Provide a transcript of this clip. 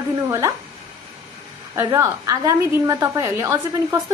दिनुहोला र आगामी दिनमा तपाईहरुले अझै पनि कस्तो।